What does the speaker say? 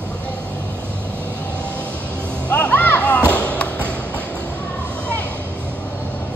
Up.